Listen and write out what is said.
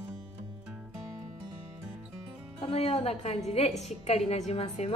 このような感じでしっかりなじませます。